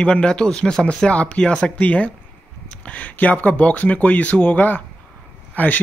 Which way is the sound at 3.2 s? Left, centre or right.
Left.